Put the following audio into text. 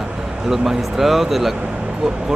A los magistrados de la